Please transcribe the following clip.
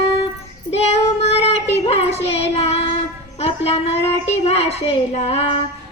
देऊ मराठी भाषेला, आपल्या मराठी भाषेला.